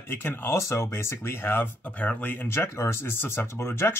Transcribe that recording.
It can also basically have apparently inject or is susceptible to ejection.